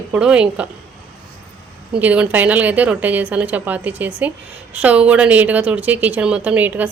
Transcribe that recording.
ఇప్పుడు ఇంక ఇదిగోండి ఫైనల్గా అయితే రొట్టె చేశాను, చపాతీ చేసి స్టవ్ కూడా నీట్గా తుడిచి కిచెన్ మొత్తం నీట్గా.